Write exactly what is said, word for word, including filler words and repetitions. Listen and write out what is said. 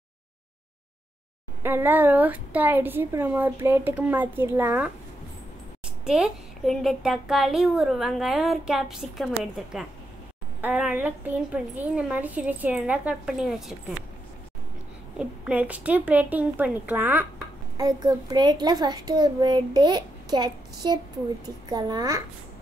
நல்லா ரோஸ்ட் ஆகிடுச்சு. இப்போ நம்ம ஒரு பிளேட்டுக்கு மாற்றிடலாம். நெக்ஸ்ட்டு ரெண்டு தக்காளி, ஒரு வெங்காயம், ஒரு கேப்சிகம் எடுத்துருக்கேன். அதை நல்லா க்ளீன் பண்ணிட்டு இந்த மாதிரி சின்ன சின்னதாக கட் பண்ணி வச்சுருக்கேன். இப்போ நெக்ஸ்ட்டு பிளேட்டிங் பண்ணிக்கலாம். அதுக்கு பிளேட்டில் ஃபஸ்ட்டு ஒரு ப்ரெட்டு கெச்சப் ஊற்றிக்கலாம்.